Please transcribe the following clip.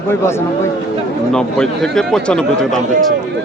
90 থেকে 95 টাকা দাম দিচ্ছে।